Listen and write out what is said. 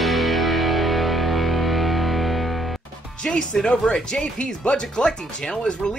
Jason over at JP's Budget Collecting Channel is releasing